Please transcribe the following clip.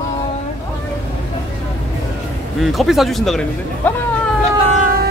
커피 사주신다 그랬는데. 바이바이.